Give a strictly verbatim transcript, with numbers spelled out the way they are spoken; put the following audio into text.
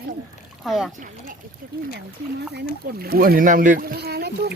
ใครอ่ะ อู้อันนี้น้ำลึก